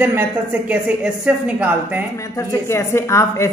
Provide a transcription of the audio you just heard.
Method से कैसे HCF निकालते हैं, मेथड से कैसे आप।